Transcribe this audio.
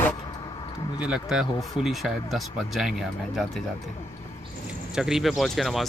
तो मुझे लगता है होपफुली शायद 10 बज जाएंगे हमें जाते जाते। चक्री पे पहुंच के नमाज़।